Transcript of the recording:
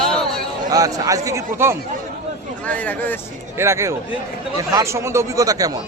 আচ্ছা, আজকে কি প্রথম? না, এর আগেও এসেছি। এর আগেও। এই হাট সম্বন্ধে অভিজ্ঞতা কেমন?